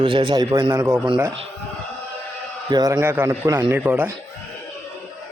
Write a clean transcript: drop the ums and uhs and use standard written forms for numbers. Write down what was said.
చూసేసి అయిపోయింది అనుకోకుండా వివరంగా కనుక్కుని అన్నీ కూడా.